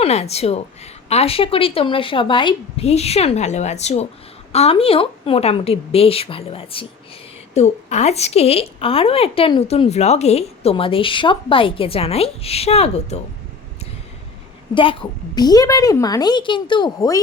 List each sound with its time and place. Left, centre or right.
0.0 s a woman's voice: left
14.8 s a woman's voice: left